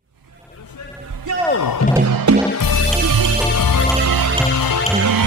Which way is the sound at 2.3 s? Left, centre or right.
Right.